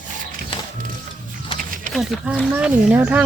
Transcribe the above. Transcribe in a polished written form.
งวดที่ผ่านมานี่แนวทาง